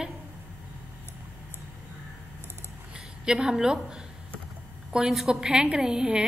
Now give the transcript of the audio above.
जब हम लोग कॉइन्स को फेंक रहे हैं।